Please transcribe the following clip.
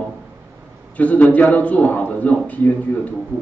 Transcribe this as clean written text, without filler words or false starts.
就是人家都做好的这种 PNG 的图库。